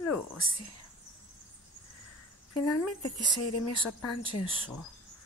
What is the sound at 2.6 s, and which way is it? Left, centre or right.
Speech, left.